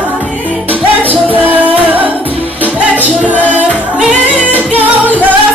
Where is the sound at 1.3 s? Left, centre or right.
Right.